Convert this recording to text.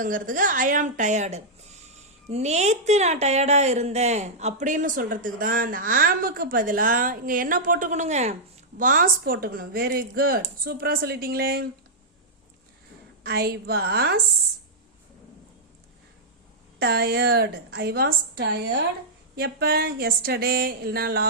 ஐ ஆம் டயர்டு. நேற்று நான் டயர்டாக இருந்தேன் அப்படின்னு சொல்கிறதுக்கு தான் அந்த ஆமுக்கு பதிலாக இங்கே என்ன போட்டுக்கணுங்க? வாஸ் போட்டுக்கணும். வெரி குட், சூப்பராக சொல்லிட்டீங்களே. I was tired. I was tired எப்போ? எஸ்டர்டே இல்லைனா.